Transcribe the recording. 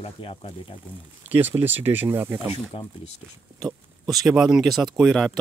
कि आपका बेटा गुम हो। किस पुलिस स्टेशन में आपने ऐशमुकाम पुलिस स्टेशन। तो उसके बाद उनके साथ कोई राब्ता?